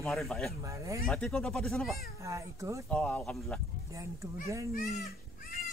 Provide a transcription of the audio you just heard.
Kemarin Pak ya. Kemarin. Berarti kok dapat di sana Pak? Ikut. Oh, alhamdulillah. Dan kemudian.